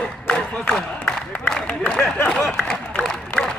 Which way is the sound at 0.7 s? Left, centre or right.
Centre.